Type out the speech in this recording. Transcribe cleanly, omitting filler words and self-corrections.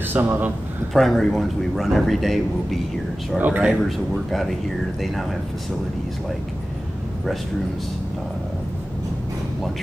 Some of them. The primary ones we run every day will be here. So our drivers will work out of here. They now have facilities like restrooms, lunch.